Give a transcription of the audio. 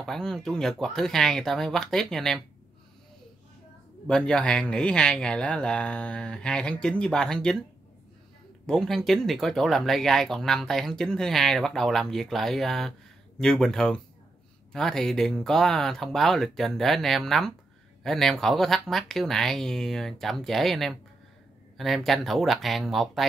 Khoảng chủ nhật hoặc thứ hai người ta mới bắt tiếp nha anh em. Bên giao hàng nghỉ 2 ngày đó là 2 tháng 9 với 3 tháng 9. 4 tháng 9 thì có chỗ làm lai gai, còn 5 tây tháng 9 thứ hai là bắt đầu làm việc lại như bình thường. Đó thì Điền có thông báo lịch trình để anh em nắm, để anh em khỏi có thắc mắc khiếu nại chậm trễ anh em. Anh em tranh thủ đặt hàng 1 tây.